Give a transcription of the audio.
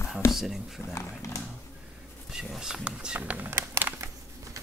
House sitting for them right now. She asked me to.